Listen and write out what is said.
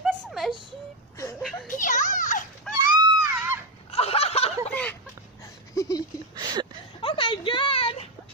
Pas sous ma jupe. Oh my god.